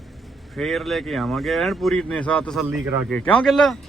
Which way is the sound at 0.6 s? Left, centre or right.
Centre.